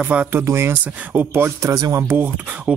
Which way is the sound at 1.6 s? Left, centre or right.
Right.